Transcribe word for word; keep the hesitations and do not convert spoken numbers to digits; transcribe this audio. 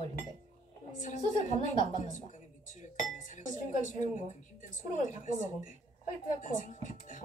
인데 수술 받는다 안 받는다? 지금까지 배운 거. 프로그램 다 까먹어. 화이트 해커.